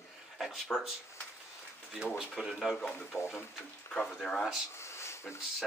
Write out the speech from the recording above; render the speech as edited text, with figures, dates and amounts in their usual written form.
experts. They always put a note on the bottom to cover their ass, which